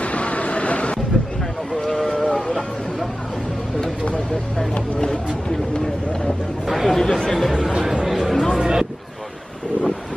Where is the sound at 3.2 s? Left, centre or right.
Centre.